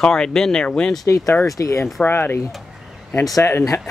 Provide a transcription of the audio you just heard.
Car had been there Wednesday, Thursday, and Friday, and sat and